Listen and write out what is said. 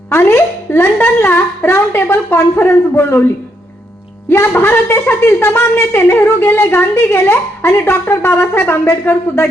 आणि लंडनला round table conference बोलवली. या भारत देशातील तमाम नेते, नेहरू गेले, गांधी गेले आणि डॉक्टर बाबासाहेब आंबेडकर सुद्धा.